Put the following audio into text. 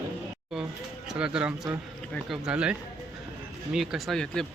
हो, चला तर आमचं पॅकअप झालं आहे. मी कसा घेतले.